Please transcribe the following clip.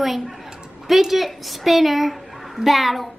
Doing fidget spinner battle.